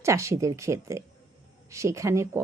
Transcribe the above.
চাষিদের ক্ষেতে। সেখানে।